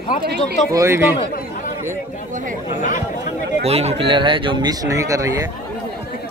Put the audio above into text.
कोई भी प्लेयर है जो मिस नहीं कर रही है।